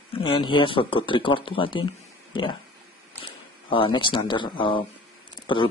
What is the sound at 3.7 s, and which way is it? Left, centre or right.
Speech, left.